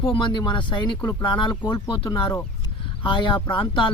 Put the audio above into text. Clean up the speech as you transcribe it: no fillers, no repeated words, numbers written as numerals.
మంది మన సైనికులు ప్రాణాలు కోల్పోతున్నారో ఆయా ప్రాంతాల్లో.